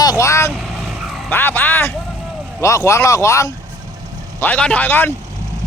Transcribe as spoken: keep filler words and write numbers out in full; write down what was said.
ขวาง ปาปา รอขวางรอขวาง ถอยก่อนถอยก่อน